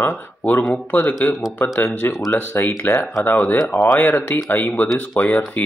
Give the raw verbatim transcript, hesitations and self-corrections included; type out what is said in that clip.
ஒரு முப்பதுக்கு முப்பத்தஞ்சு உள்ள சைட்டில், அதாவது ஆயிரத்தி ஐம்பது ஸ்கொயர் ஃபீட்.